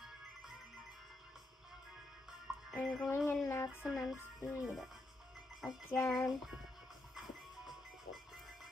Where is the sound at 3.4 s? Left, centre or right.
Left.